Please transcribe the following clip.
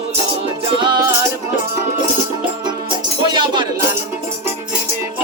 লজ্জার ভয়। ওই আবার লালন ফকির নেমে।